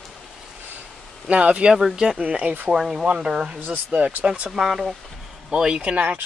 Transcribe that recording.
Now, if you ever get an A4 and you wonder, is this the expensive model? Well, you can actually